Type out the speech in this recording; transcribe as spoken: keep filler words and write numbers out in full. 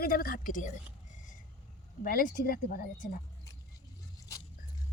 যাবে, হাত কেটে যাবে, ব্যালেন্স ঠিক রাখতে পারা যাচ্ছে না।